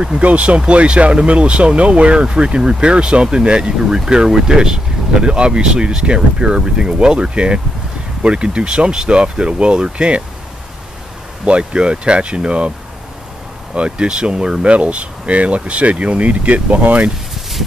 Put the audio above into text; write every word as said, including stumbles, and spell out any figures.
Freaking go someplace out in the middle of some nowhere and freaking repair something that you can repair with this. Now, obviously, this can't repair everything a welder can, but it can do some stuff that a welder can't, like uh, attaching uh, uh, dissimilar metals. And like I said, you don't need to get behind.